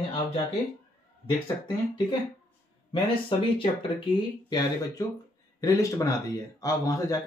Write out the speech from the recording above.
आप जाके देख सकते हैं, ठीक है। मैंने सभी चैप्टर की प्यारे बच्चों प्लेलिस्ट बना दी है, आप वहां से जाके।